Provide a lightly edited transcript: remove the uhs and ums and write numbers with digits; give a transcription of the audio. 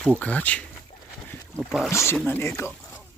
Płukać. No patrzcie na niego.